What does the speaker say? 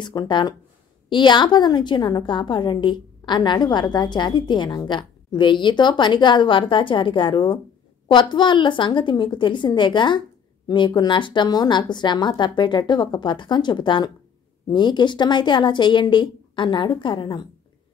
తీసుకుంటాను. ఈ ఆపద నుంచి నన్ను కాపాడండి అన్నాడు వరదాచారి దీనంగా. 1000తో పని కాదు వరదాచారి గారు. కొత్వాళ్ళ సంగతి మీకు తెలిసిందేగా. మీకు నష్టము నాకు శ్రమ తప్పేటట్టు ఒక పథకం చెబుతాను. మీకిష్టమైతే అలా చెయ్యండి అన్నాడు కరణం.